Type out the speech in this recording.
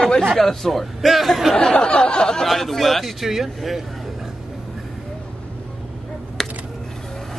Where's got a sword? United the West. To you.